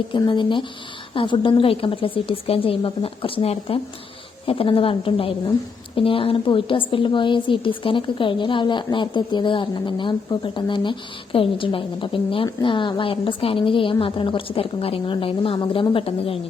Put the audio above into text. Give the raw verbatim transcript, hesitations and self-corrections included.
കഴിക്കുന്നതിൻ്റെ ഫുഡൊന്നും കഴിക്കാൻ പറ്റില്ല C T scan ചെയ്യുമ്പോൾ. അപ്പോൾ കുറച്ച് നേരത്തെ എത്തണമെന്ന് പറഞ്ഞിട്ടുണ്ടായിരുന്നു. പിന്നെ അങ്ങനെ പോയിട്ട് ഹോസ്പിറ്റലിൽ പോയി സി ടി സ്കാനൊക്കെ കഴിഞ്ഞ് രാവിലെ നേരത്തെ എത്തിയത് കാരണം തന്നെ ഇപ്പോൾ പെട്ടെന്ന് തന്നെ കഴിഞ്ഞിട്ടുണ്ടായിരുന്നു കേട്ടോ. പിന്നെ വയറിൻ്റെ സ്കാനിങ് ചെയ്യാൻ മാത്രമാണ് കുറച്ച് തിരക്കും കാര്യങ്ങളും ഉണ്ടായിരുന്നു. മാമോഗ്രാമും പെട്ടെന്ന് കഴിഞ്ഞിട്ടുണ്ട്.